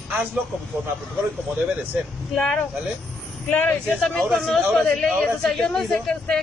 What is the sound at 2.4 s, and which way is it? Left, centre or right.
Speech, centre.